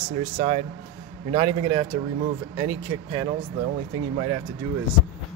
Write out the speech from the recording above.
Passenger side, you're not even going to have to remove any kick panels. The only thing you might have to do is